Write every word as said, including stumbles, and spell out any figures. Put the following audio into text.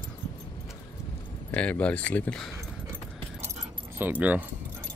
Everybody's sleeping. What's up, girl?